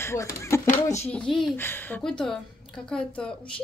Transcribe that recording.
Вот. Короче, ей какая-то учительница.